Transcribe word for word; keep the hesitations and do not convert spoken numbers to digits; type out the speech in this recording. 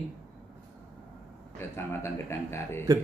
Kecamatan Gedangsari.